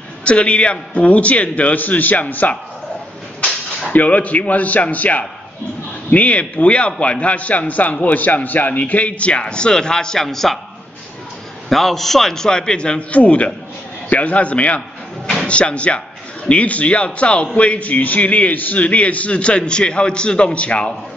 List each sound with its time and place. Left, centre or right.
0.2 s a man's voice: left
3.9 s a man's voice: left; by 10.6 s centre
11.7 s a man's voice: centre; by 13.2 s left
13.2 s a man's voice: left